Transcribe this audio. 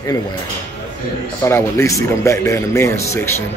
Anyway, I thought I would at least see them back there in the men's section.